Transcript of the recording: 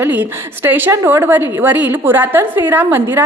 Station रोडवरील पुरातन श्रीराम मंदिरात.